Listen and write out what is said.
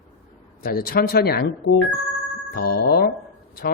자, 이제 천천히 앉고 더.